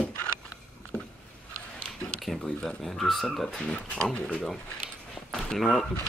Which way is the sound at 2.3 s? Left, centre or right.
Centre.